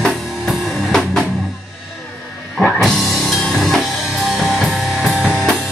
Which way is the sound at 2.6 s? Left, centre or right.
Centre.